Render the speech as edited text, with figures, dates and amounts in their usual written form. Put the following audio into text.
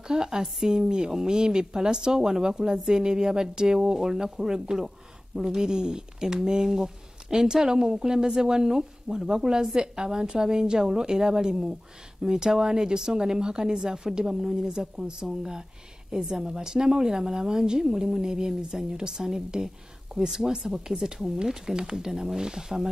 Asiimye omuyimbi Pallaso. Wano bakulaze n'ebyabaddewo olunaku lw'eggulo mu Lubiri e Mmengo. Entalo mu bukulembeze bwa NUP, wano bakulaze abantu ab'enjawulo era abali mu mitawaana egyo, so nga ne Muhakanizi afudde bamunoonyereza ku nsonga ez'amabaati. N'amawulire amalala mangi mulimu n'ebyemizannyo, tosaanidde kubisibwa. Nsaba okkirize tuwummule, tugenda kudda n'amawulire gaffe amalala.